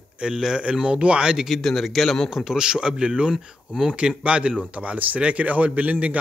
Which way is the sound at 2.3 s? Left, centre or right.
Centre.